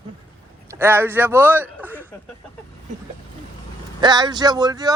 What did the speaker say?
એ આયુષ્ય બોલ, એ આયુષ્ય બોલજો.